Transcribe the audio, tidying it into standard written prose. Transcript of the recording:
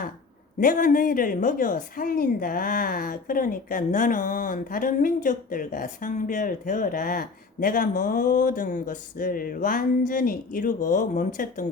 내가 너희를 먹여 살린다. 그러니까 너는 다른 민족들과 성별되어라. 내가 모든 것을 완전히 이루고 멈췄던.